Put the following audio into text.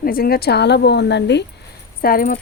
నిజంగా చాలా బాగుందండి శారీ మొత్తం.